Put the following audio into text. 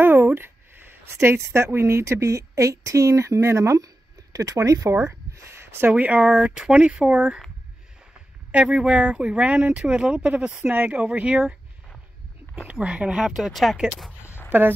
Code states that we need to be 18 minimum to 24. So we are 24 everywhere. We ran into a little bit of a snag over here. We're going to have to attack it. But as